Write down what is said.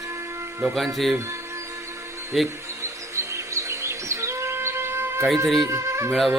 लोकांचे एक काहीतरी मिळावं.